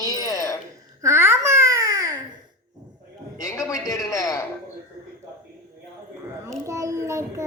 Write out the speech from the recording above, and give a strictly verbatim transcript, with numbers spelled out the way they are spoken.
ஆமா. எங்க போய் தேடுன? அதலுக்கு.